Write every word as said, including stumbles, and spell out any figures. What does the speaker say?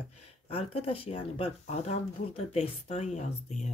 Arkadaş yani bak adam burada destan yazdı ya.